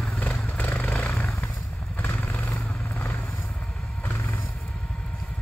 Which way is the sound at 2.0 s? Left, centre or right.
Left.